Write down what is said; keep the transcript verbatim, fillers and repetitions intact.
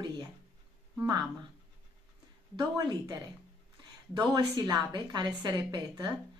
Mama. Două litere, două silabe care se repetă.